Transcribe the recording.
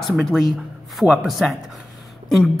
Approximately 4%. In